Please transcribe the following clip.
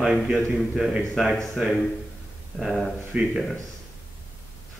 I'm getting the exact same figures.